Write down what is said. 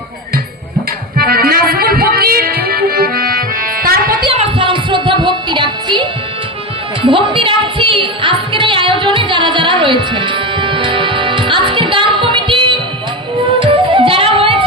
নাজমুল ফকির, তার প্রতি আমার সালাম, শ্রদ্ধা, ভক্তি রাখছি। ভক্তি রাখছি আজকের এই আয়োজনে যারা যারা রয়েছে, আজকের গান কমিটি যারা রয়েছে।